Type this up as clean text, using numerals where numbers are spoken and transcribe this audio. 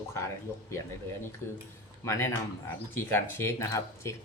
ลูกค้ายกเปลี่ยนได้เลย อันนี้คือมาแนะนำวิธีการเช็คนะครับเช็ค